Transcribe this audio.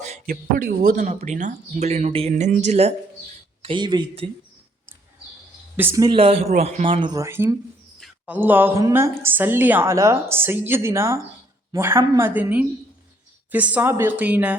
எப்படி ஓதணும் அப்படின்னா, உங்களினுடைய நெஞ்சில் கை வைத்து பிஸ்மில்லாஹிர் ரஹ்மான் ரஹீம், அல்லாஹும்ம சல்லி அலா சையதினா முஹம்மதினின் ஃபிஸ்ஸாபிகீன.